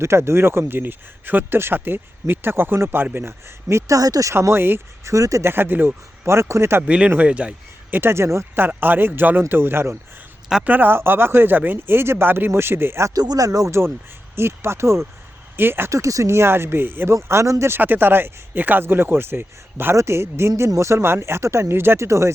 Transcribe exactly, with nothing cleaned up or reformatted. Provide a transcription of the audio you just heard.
দুটা দুই রকম জিনিস। সত্যের সাথে মিথ্যা কখনো পারবে না। মিথ্যা হয়তো সাময়িক শুরুতে দেখা দিলেও পরক্ষণে তা বিলীন হয়ে যায়। এটা যেন তার আরেক জ্বলন্ত উদাহরণ। আপনারা অবাক হয়ে যাবেন, এই যে বাবরি মসজিদে এতগুলা লোকজন ইট পাথর এ এত কিছু নিয়ে আসবে এবং আনন্দের সাথে তারা এ কাজগুলো করছে। ভারতে দিন দিন মুসলমান এতটা নির্যাতিত হয়েছে।